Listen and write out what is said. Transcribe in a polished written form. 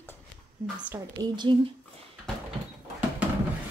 And start aging.